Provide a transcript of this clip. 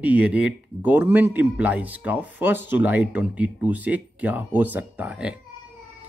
DA rate government employees का 1 जुलाई 22 से क्या हो सकता है।